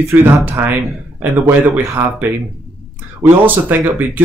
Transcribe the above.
Through that time in the way that we have been. We also think it would be